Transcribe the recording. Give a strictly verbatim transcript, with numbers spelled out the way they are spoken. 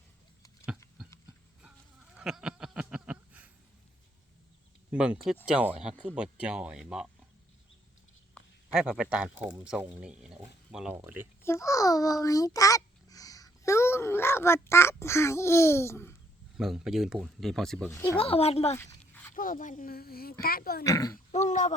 เบิ่งคือจ่อยฮะคือบ่จ่อยบ่ ให้พาไปตัดผมทรงนี้นะโอ๊ยบ่หล่อเด้ ที่พ่อบอกให้ตัด ลุงแล้วบ่ตัดให้เอง เบิ่งไปยืนพูนนี่พอสิเบิ่ง ที่พ่อวันบอก พ่อวันมาให้ตัดบ่ลุงเรา